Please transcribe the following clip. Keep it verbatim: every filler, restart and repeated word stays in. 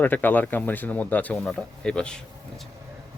একটা কালার কম্বিনেশনের মধ্যে আছে ওনাটা এই পাশ।